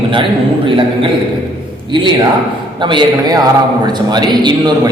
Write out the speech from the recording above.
முன்னாடி 3 இலக்கங்கள் இருக்குது. இல்லைன்னா நம்ம ஏற்கனவே ஆறாம் படித்த மாதிரி இன்னொரு வழி.